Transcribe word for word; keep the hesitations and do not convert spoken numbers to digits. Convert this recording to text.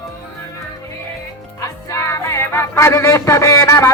ప్రతిష్టతే నమ.